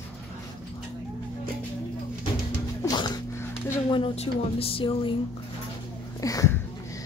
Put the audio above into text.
There's a 102 on the ceiling.